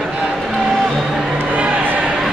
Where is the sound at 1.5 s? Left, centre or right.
Right.